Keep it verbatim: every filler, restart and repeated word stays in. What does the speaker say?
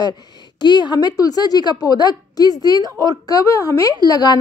कि हमें तुलसी जी का पौधा किस दिन और कब हमें लगाना।